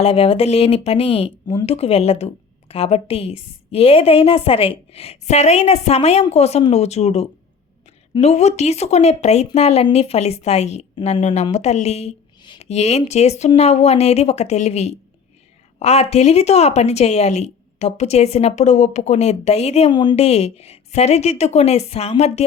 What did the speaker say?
వ్యవధి లేని పని ముందుకు వెళ్ళదు. కాబట్టి ఏదైనా సరే సరైన సమయం కోసం నువ్వు చూడు. నువ్వు తీసుకునే ప్రయత్నాలన్నీ ఫలిస్తాయి. నన్ను నమ్ము తల్లి. ఏం చేస్తున్నావు అనేది ఒక తెలివి. ఆ తెలివితో ఆ పని చేయాలి. తప్పు చేసినప్పుడు ఒప్పుకునే ధైర్యం ఉండి సరిదిద్దుకునే సామర్థ్యం.